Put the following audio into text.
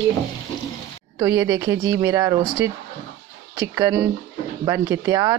तो ये देखें जी, मेरा रोस्टेड चिकन बन के तैयार।